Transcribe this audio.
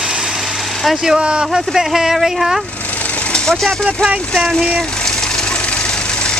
As you are. That's a bit hairy, huh? Watch out for the planks down here.